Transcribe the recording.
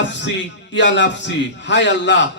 নাফসি ইয়া নাফসি, হায় আল্লাহ।